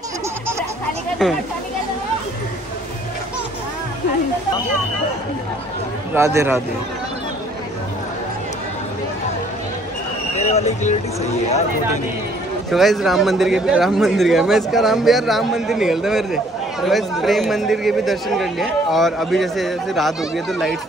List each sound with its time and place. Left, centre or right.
1.2 s speech: centre
6.1 s speech: centre
10.4 s speech: centre
12.7 s speech: centre